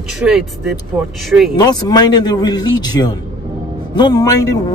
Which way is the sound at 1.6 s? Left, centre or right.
Centre.